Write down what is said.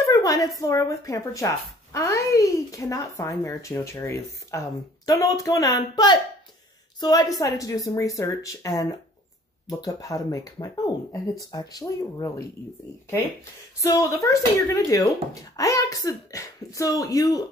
Everyone, it's Laura with Pampered Chef. I cannot find maraschino cherries. Don't know what's going on, but so I decided to do some research and look up how to make my own, and it's actually really easy, okay? So the first thing you're gonna do, you